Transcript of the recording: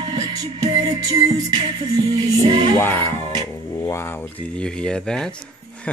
But you better choose carefully. Wow, wow, did you hear that?